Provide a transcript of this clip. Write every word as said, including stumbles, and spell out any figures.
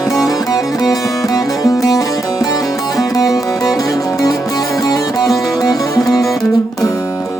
(no speech)